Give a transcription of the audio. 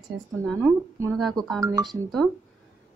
చేస్తున్నాను మునగాకు కాంబినేషన్తో.